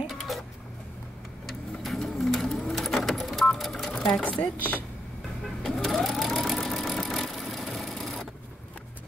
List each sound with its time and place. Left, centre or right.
0.0 s printer: centre
1.5 s sewing machine: centre
4.6 s speech: right
5.6 s sewing machine: centre